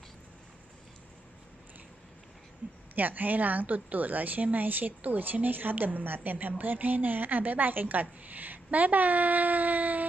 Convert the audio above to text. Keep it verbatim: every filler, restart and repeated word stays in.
อยากให้ล้างตูดๆแล้วใช่ไหมเช็ดตูดใช่ไหมครับ เดี๋ยวมามาเปลี่ยนแพมเพิร์สให้นะ อ่ะบ๊ายบายกันก่อน บ๊ายบาย